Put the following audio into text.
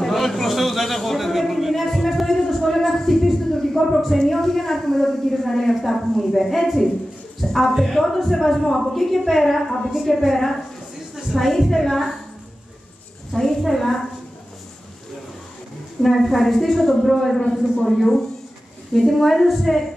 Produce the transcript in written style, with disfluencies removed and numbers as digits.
Όχι, προς Θεού, δεν έχω τέτοιο Έχουμε κινδυνεύσει μέσα στο ίδιο το σχολείο να χτυπήσει το τουρκικό προξενείο, όχι για να έρχομαι εδώ και ο κύριος να λέει αυτά που μου είπε. Έτσι. Απαιτώ το σεβασμό. Από εκεί και πέρα, θα ήθελα να ευχαριστήσω τον πρόεδρο αυτού του χωριού, γιατί μου έδωσε.